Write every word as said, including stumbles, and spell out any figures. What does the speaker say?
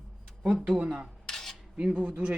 поддона. Він був дуже.